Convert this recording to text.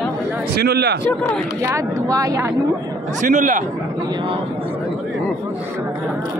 Sinullah. شكرا. يا دعاء يا نور. Sinullah.